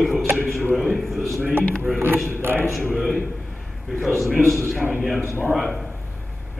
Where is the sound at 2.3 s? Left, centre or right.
Right.